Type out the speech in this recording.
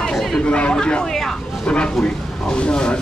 哦，这个较好食，阁较贵，啊，有影。